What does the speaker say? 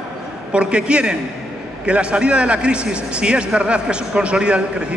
Porque quieren que la salida de la crisis, si es verdad que consolida el crecimiento,